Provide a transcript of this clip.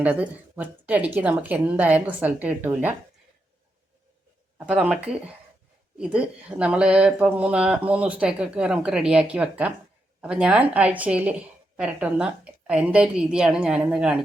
ഒറ്റയടിക്ക് നമുക്ക് എന്തായാലും റിസൾട്ട് കിട്ടില്ല. അപ്പോൾ നമുക്ക് ഇത് നമ്മൾ ഇപ്പോൾ 3 ദിവസത്തേക്കൊക്കെ നമുക്ക് റെഡിയാക്കി വെക്കാം. അപ്പോൾ ഞാൻ ആഴ്ചയിൽ പുരട്ടുന്ന എന്റെ രീതിയാണ് ഞാനിന്ന് കാണിക്കുന്നത്.